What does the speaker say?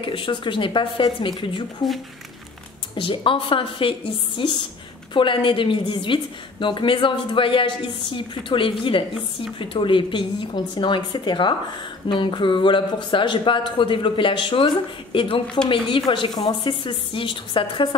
Chose que je n'ai pas faite mais que du coup j'ai enfin fait ici pour l'année 2018. Donc mes envies de voyage ici, plutôt les villes, ici plutôt les pays, continents, etc. Donc voilà pour ça, j'ai pas trop développé la chose. Et donc pour mes livres, j'ai commencé ceci, je trouve ça très sympa.